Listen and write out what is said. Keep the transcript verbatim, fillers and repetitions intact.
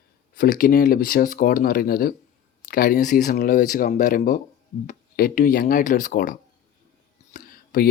ഫ്ലിക്കിന് ലഭിച്ച സ്ക്വാഡ് എന്ന് പറയുന്നത് കഴിഞ്ഞ സീസണിൽ വെച്ച് കമ്പയർ ചെയ്യുമ്പോൾ ഏറ്റവും യങ് ആയിട്ടുള്ളൊരു സ്ക്വാഡാണ്. അപ്പോൾ ഈ.